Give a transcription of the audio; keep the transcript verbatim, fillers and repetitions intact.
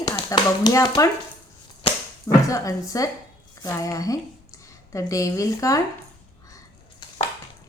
आता बघूया आपण तुमचं आन्सर काय आहे. तर डेव्हिल कार्ड.